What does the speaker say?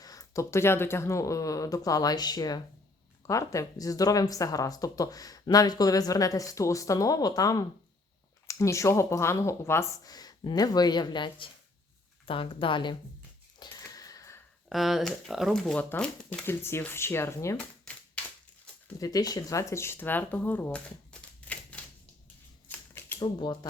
Тобто я доклала ще карти, зі здоров'ям все гаразд. Тобто, навіть коли ви звернетесь в ту установу, там нічого поганого у вас не виявлять. Так, далі. Робота у тільців в червні 2024 року. Робота.